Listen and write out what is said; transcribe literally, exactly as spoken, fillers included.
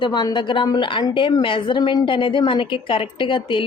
వంద గ్రాములు అంటే మెజర్మెంట్ అనేది మనకి కరెక్ట్గా తెలియదు.